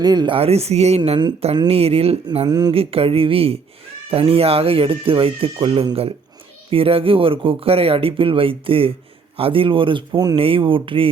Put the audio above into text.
அரிசியை தண்ணீரில் நன்கு கழுவி தனியாக எடுத்து வைத்து கொள்ளுங்கள். பிறகு ஒரு குக்கரை அடுப்பில் வைத்து அதில் ஒரு ஸ்பூன் நெய் ஊற்றி.